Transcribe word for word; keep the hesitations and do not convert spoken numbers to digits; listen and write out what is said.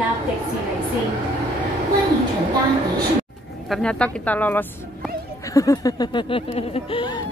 Ternyata kita lolos.